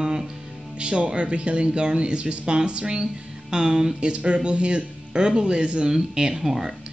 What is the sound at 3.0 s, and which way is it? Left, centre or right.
Speech, right.